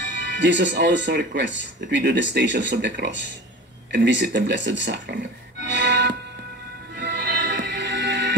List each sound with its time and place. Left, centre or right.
0.4 s speech: right
5.7 s music: right